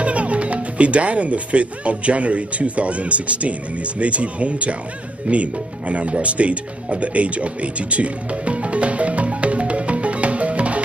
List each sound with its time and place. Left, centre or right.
0.0 s speech: right
5.3 s music: right